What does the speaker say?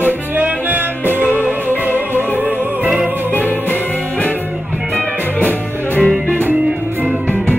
Shenandoah.